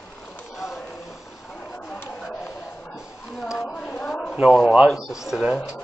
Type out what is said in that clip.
No one likes us today.